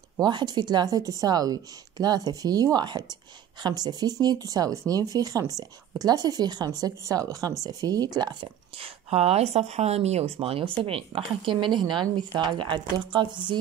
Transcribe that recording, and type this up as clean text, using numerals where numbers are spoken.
1 في 3 تساوي 3 في 1، 5 في 2 تساوي 2 في 5، و3 في 5 تساوي 5 في 3. هاي صفحة 178. راح نكمل هنا المثال العد القفزي.